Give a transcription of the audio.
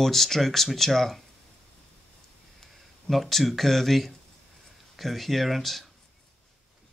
Strokes which are not too curvy, coherent.